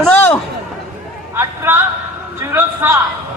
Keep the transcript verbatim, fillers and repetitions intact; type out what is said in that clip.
अठरा झिरो सहा.